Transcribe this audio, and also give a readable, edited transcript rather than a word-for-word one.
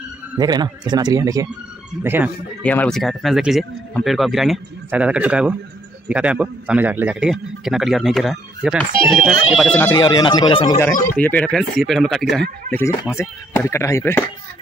देख रहे हैं ना कैसे नाच रही है, देखिए देखिए ना, ये हमारा बुची का है। तो फ्रेंड्स देख लीजिए, हम पेड़ को अब गिराएंगे, शायद आधा कट चुका है वो, दिखाते हैं आपको सामने जाके ले जाके, ठीक है, कितना कट गया और नहीं गिर रहा है। ठीक है फ्रेंड्स, देख लीजिए फ्रेंड्स, ये बाजू से नाच रही है और ये नाचने की वजह से हम लोग जा रहे हैं। तो ये पेड़ है फ्रेंड्स, ये पेड़ हम लोग काट के गिरा है, देख लीजिए वहाँ से अभी कट रहा है ये पेड़।